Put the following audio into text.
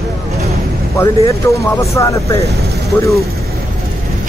അതിന്റെ ഏറ്റവും അവസാനത്തെ ഒരു